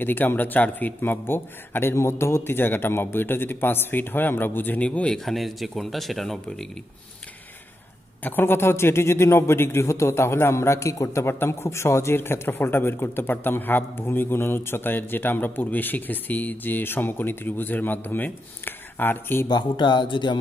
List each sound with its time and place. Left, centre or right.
0.0 s a man's voice: left
4.8 s speech: centre
5.2 s speech: centre
8.2 s a man's voice: left
11.2 s a man's voice: left
19.4 s speech: left